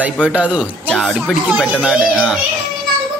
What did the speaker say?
പോയിട്ടാ അത് ചാടി പിടിക്കും പെട്ടെന്നാട്ടെ. ആ.